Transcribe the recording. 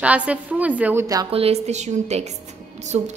6 frunze, uite, acolo este și un text sub.